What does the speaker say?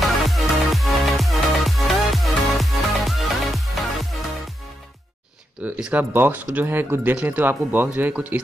तो इसका बॉक्स जो है कुछ देख लें तो आपको बॉक्स जो है कुछ इस